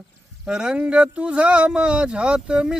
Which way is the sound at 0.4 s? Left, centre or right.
Centre.